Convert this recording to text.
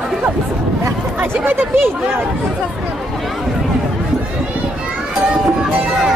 А какой-то песня.